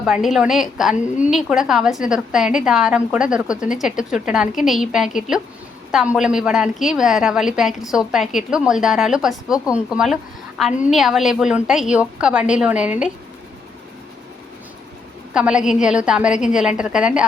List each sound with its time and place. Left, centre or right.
0.0 s a woman's voice: centre
15.3 s a woman's voice: centre